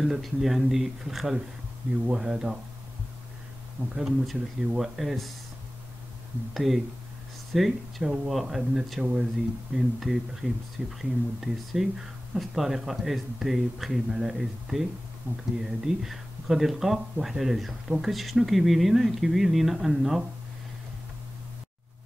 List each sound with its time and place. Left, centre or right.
0.0 s speech: centre
3.9 s speech: centre
6.5 s speech: centre
15.3 s speech: right
15.6 s speech: centre